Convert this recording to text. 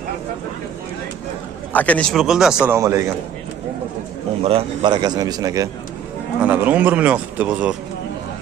Aka nechi pul qildi? Assalomu alaykum. 11 a, barakasini bersin aka. Mana buni 11 million qilibdi bozor.